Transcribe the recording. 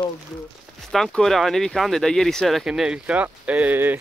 Sta ancora nevicando, è da ieri sera che nevica e